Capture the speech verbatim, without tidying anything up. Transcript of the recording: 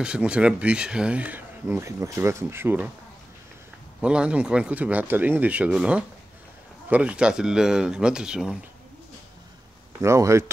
نفس المتنبي، هاي من المكتبات المشهورة. والله عندهم كمان كتب حتى ال English هذول. ها فرج بتاعت المدرسة هون. لا وهي.